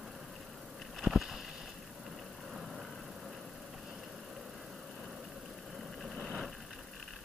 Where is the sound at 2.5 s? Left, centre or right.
Centre.